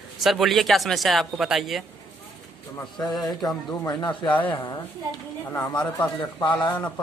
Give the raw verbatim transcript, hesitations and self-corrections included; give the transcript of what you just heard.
Sir बोलिए, क्या समस्या है आपको बताइए। समस्या यह है कि हम दो महीना से आए हैं ना हमारे पास लेखपाल आया ना।